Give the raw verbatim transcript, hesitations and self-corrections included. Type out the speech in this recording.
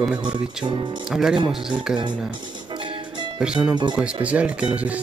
O mejor dicho, hablaremos acerca de una persona un poco especial que nos